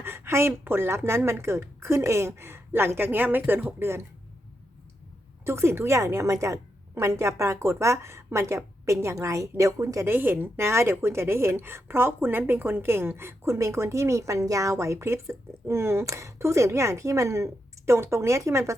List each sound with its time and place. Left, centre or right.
0.0 s a woman's voice: right
3.8 s a woman's voice: right
5.5 s a woman's voice: right
10.1 s a woman's voice: right